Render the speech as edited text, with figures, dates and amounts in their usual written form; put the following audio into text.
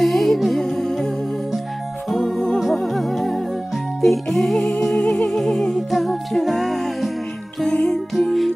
For the 8th of July, 20.